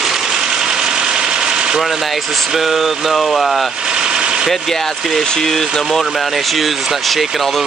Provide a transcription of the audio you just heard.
Running nice and smooth, no head gasket issues, no motor mount issues. It's not shaking all over